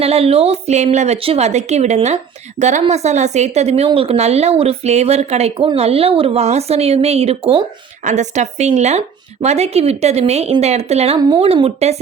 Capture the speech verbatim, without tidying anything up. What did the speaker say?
நல்லா லோ ஃப்ளேமில் வச்சு வதக்கி விடுங்க. கரம் மசாலா சேர்த்ததுமே உங்களுக்கு நல்ல ஒரு ஃப்ளேவர் கிடைக்கும், நல்ல ஒரு வாசனையுமே இருக்கும் அந்த ஸ்டஃபிங்கில். வதக்கி விட்டதுமே இந்த இடத்துல நான் மூணு முட்டை.